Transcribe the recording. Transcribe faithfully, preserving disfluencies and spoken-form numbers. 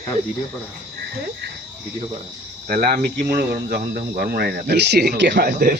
হ্যাঁ, ভিডিও করা, ভিডিও করা। তাহলে আমি কি মনে করলাম যখন তখন ঘর মনে হয় না, তাহলে কি মনে করলাম?